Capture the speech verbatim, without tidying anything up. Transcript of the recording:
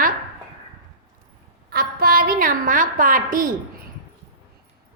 அப்பாவின் அம்மா பாட்டி.